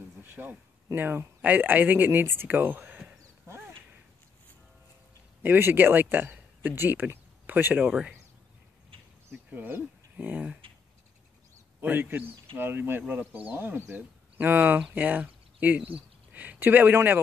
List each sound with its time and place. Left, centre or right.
0.2 s a sound: right
0.9 s speech: right
3.4 s a sound: right
5.4 s speech: right
9.5 s speech: right
11.8 s speech: right